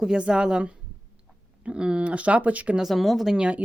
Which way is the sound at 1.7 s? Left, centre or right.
Centre.